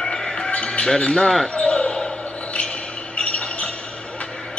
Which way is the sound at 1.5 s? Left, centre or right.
Left.